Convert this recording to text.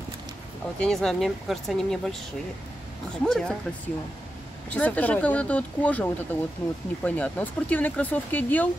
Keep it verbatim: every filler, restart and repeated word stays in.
А вот я не знаю, мне кажется, они мне большие. Хотя... Смотрится красиво. Ну, это же Сейчас я второй одену. вот эта вот кожа, вот это вот, ну вот непонятно. Вот спортивные кроссовки одел.